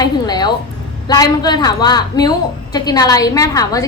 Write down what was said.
ถึงแล้วไลน์มันก็เลยถามว่ามิวจะกินอะไรแม่ถามว่าจะ